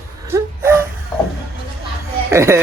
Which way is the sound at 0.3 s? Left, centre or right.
Centre.